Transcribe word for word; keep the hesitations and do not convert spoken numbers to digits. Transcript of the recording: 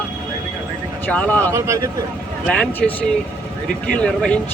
చాలా ప్లాన్ చేసి రెక్కీలు నిర్వహించి.